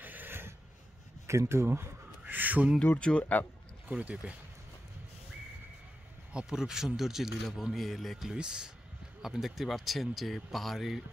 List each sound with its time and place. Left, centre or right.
0.0 s a sound: right
1.2 s speech: right; by 2.7 s centre
3.0 s speech: centre
3.9 s speech: centre
6.3 s a man's voice: centre